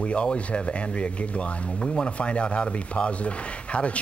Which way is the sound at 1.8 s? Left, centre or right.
Centre.